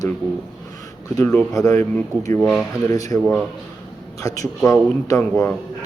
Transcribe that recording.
만들고 그들로 바다의 물고기와 하늘의 새와 가축과 온 땅과.